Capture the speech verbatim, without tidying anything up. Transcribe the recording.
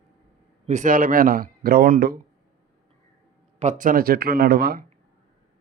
విశాలమైన గ్రౌండ్, పచ్చని చెట్లు నడుమ.